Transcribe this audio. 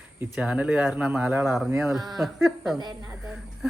ഈ ചാനൽ കാരണം നാലാൾ അറിഞ്ഞാ. അതന്നെ അതന്നെ.